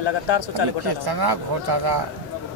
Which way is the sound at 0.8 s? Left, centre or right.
Right.